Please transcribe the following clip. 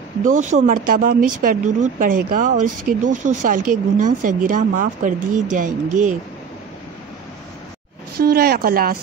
200 मरतबा मुझ पर दुरूद पढ़ेगा और इसके 200 साल के गुनाह सगीरा माफ़ कर दिए जाएंगे। सूरह इखलास।